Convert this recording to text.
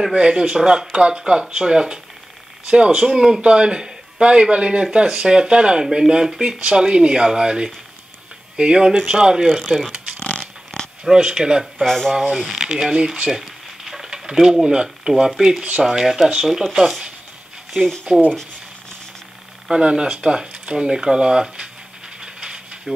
Tervehdys, rakkaat katsojat. Se on sunnuntain päivällinen tässä ja tänään mennään pizzalinjalla. Eli ei ole nyt Saarioisten roiskeläppää, vaan on ihan itse duunattua pizzaa. Ja tässä on kinkkuu, ananasta, tonnikalaa,